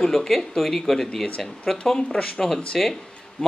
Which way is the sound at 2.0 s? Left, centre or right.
Left.